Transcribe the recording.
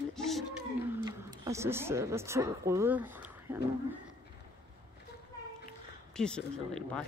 Og så sidder der to røde hernede. De sidder så helt bare.